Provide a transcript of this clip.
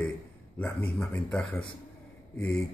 Las mismas ventajas.